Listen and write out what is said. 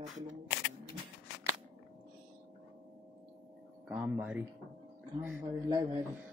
काम भारी. काम भारी, लय भारी.